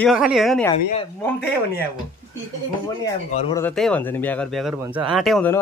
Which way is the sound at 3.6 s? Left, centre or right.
Centre.